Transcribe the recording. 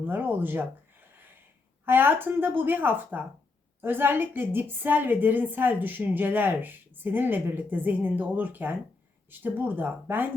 Olacak. Hayatında bu bir hafta özellikle dipsel ve derinsel düşünceler seninle birlikte zihninde olurken işte burada ben